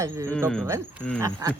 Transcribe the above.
Doctor.